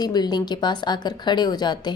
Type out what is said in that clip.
Building के पास आकर खड़े हो जाते हैं।